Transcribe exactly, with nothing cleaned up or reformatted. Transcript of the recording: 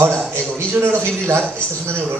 Ahora, el ovillo neurofibrilar, esta es una neurona.